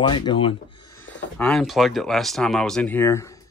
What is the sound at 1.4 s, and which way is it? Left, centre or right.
Speech, centre.